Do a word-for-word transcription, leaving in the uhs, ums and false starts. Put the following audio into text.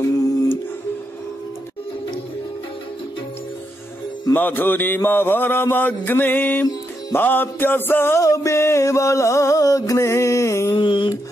मधुरिमभरमग्ने भात्यसव्येवलग्ने।